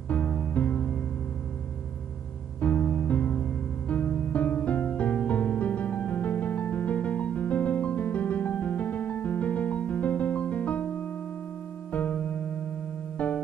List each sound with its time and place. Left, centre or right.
0.5 s music: left
2.6 s music: left
11.9 s music: left